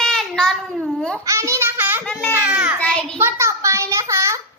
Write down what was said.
นอนหนู อันนี้นะคะ แม่แม่ใจดี คนต่อไปนะคะ